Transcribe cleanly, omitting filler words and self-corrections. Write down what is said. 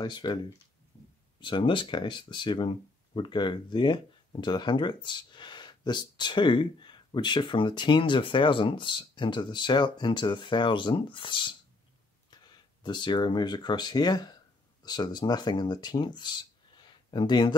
Place value. So in this case, the 7 would go there into the hundredths. This 2 would shift from the tens of thousands into the thousandths. The 0 moves across here, so there's nothing in the tenths. And then